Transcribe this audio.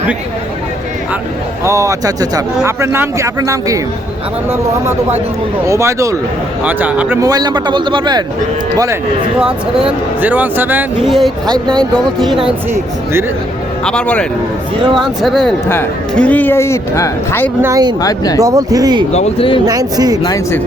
ও আচ্ছা, আপনার নাম কি? আপনার নাম কি? আমার নাম মোহাম্মদ ওবায়দুল মন্ডল। ওবায়দুল। আচ্ছা, আপনার মোবাইল নাম্বারটা বলতে পারবেন? বলেন। 017 017 38593396। আবার বলেন। 017 38 59 59 33 33 96। 96।